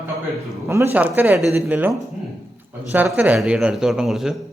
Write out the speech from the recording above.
നമ്മൾ ശർക്കര ആഡ് ചെയ്തിട്ടില്ലല്ലോ. ശർക്കര ആഡ് ചെയ്യണം അടുത്ത വട്ടം കുറച്ച്.